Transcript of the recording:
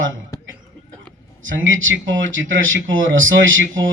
સંગીત શીખો, ચિત્ર શીખો, રસોઈ શીખો.